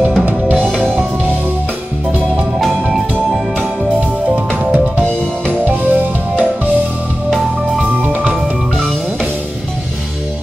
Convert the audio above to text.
(no speech)